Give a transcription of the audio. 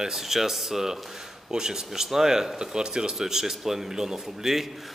Сейчас очень смешная. Эта квартира стоит 6,5 миллионов рублей.